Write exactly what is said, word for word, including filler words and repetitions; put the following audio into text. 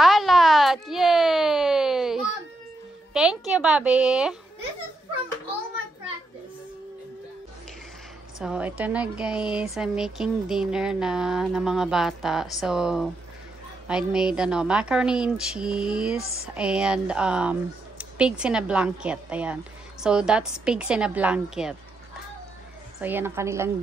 Alat! Yay! Thank you, Bobby. This is from all my practice. So, ito na guys. I'm making dinner na ng mga bata. So, I made ano, macaroni and cheese and um, pigs in a blanket. Ayan. So, that's pigs in a blanket. So, yan ang kanilang.